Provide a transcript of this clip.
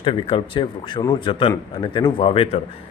વિકલ્પ છે વૃક્ષોનું જતન અને તેનું વાવેતર.